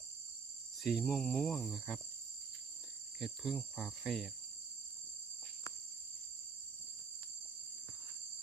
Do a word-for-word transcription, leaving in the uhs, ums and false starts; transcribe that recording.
สีม่วงม่วงนะครับ เห็ดผึ้งฝาแฝด